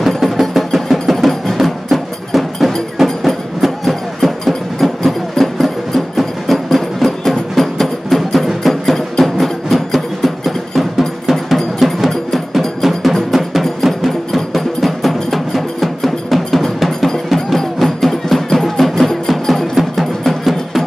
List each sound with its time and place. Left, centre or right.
0.2 s music: centre